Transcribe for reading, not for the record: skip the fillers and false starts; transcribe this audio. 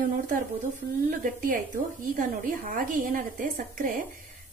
ನೀವು ನೋಡ್ತಾ ಇರ್ಬೋದು ಫುಲ್ ಗಟ್ಟಿ ಆಯ್ತು. ಈಗ ನೋಡಿ ಹಾಗೆ ಏನಾಗುತ್ತೆ, ಸಕ್ಕರೆ.